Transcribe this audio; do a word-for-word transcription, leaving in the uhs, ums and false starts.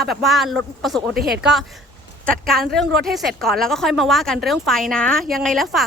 แบบว่ารถประสบอุบัติเหตุก็ จัดการเรื่องรถให้เสร็จก่อนแล้วก็ค่อยมาว่ากันเรื่องไฟนะ ยังไงแล้วฝาก